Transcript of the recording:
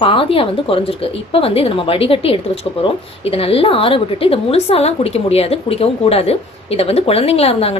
பாதியாக வந்து குறைஞ்சிருக்கு. இப்போ வந்து இதை நம்ம வடிகட்டி எடுத்து வச்சுக்க போகிறோம். இதை நல்லா ஆற விட்டுட்டு இதை முழுசாலாம் குடிக்க முடியாது, குடிக்கவும் கூடாது. இதை வந்து குழந்தைங்களா இருந்தாங்க.